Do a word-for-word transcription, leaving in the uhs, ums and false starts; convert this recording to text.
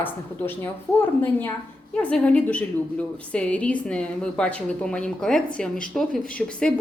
Художнє оформлення. Я взагалі дуже люблю все різне. Ви бачили по моїм колекціям і штофів, щоб все.